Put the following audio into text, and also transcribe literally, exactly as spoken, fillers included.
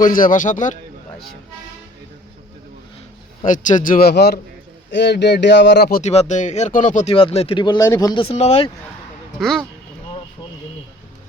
কোন যায় বাসা আপনার? আচ্ছা আচ্ছা ব্যাপার, এ ডেয়াবারা প্রতিবাদ নেই, এর কোনো প্রতিবাদ নেই। ত্রিপল নাইনই ফোন দিচ্ছেন না ভাই? হুম। ফোন দিনি।